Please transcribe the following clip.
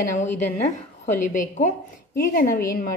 ನಾವು ಇದನ್ನು ಹೊಲಿಬೇಕು. ಈಗ ನಾವು ಏನು